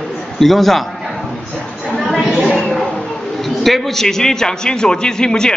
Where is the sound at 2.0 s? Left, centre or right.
Centre.